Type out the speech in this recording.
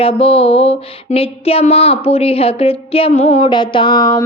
प्रभो नित्यमापुरिह कृत्यमूढतां।